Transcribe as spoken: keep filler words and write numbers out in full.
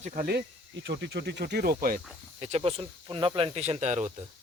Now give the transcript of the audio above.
खाली ही छोटी छोटी छोटी रोपं आहेत, ह्याच्यापासून पुन्हा प्लांटेशन तयार होतं.